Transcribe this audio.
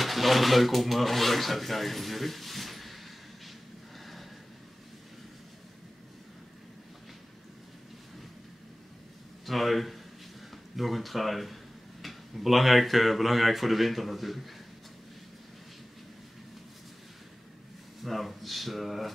Het is altijd leuk om een wedstrijd te kijken natuurlijk. Trui, nog een trui. Belangrijk voor de winter natuurlijk. Nou, dus.